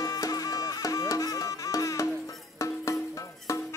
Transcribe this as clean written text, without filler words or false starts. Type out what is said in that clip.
(no speech)